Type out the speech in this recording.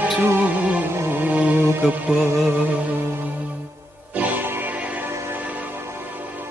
ገባ።